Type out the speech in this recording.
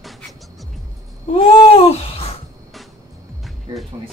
Woo! You're at 20.